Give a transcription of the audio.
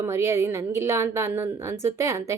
ಮರ್ಯಾದೆ ನನಗಿಲ್ಲ ಅಂತ ಅನ್ಸುತ್ತೆ ಅಂತ.